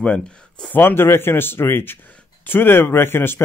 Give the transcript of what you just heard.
From the Reconus Ridge to the Reconus.